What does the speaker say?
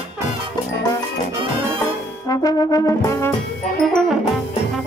(no speech)